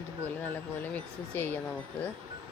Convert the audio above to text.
ഇതുപോലെ നല്ലപോലെ മിക്സ് ചെയ്യാം നമുക്ക്.